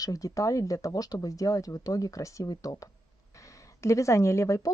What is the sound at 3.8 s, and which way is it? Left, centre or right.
Speech, left.